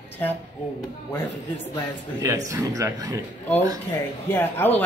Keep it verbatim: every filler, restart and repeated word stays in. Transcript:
Tap or whatever his last name Yes, is. Exactly. Okay, yeah, I would like.